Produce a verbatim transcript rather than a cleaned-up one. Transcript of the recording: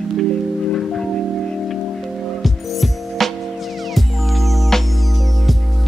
(no speech)